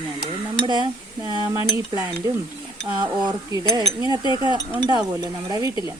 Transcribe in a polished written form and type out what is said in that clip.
നമ്മുടെ മണി പ്ലാന്റും ഓർക്കിഡ് ഇങ്ങനത്തെയൊക്കെ ഉണ്ടാവുമല്ലോ നമ്മുടെ വീട്ടിൽ.